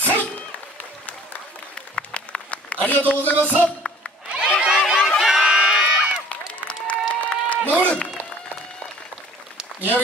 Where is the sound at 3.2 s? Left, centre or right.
Left.